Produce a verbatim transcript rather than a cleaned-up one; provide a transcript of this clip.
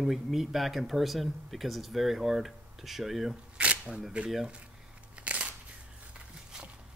We meet back in person, because it's very hard to show you on the video.